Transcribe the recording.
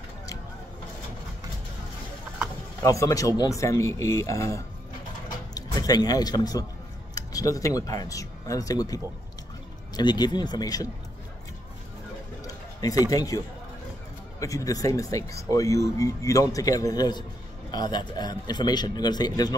I'll film it. She won't send me a text saying, "Hey, it's coming soon." So that's the thing with parents. That's the thing with people. If they give you information, they say thank you, but you do the same mistakes, or you don't take care of that information, they're gonna say there's no.